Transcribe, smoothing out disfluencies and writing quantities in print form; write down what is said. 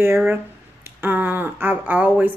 I've always